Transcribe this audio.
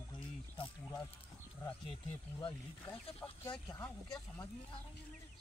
गई, इतना पूरा रचे थे, पूरा ईंट कैसे पक गया, क्या हो गया समझ नहीं आ रहा है मेरे।